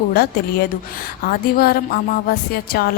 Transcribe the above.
కూడా తెలియదు. ఆదివారం అమావాస్య చాలా.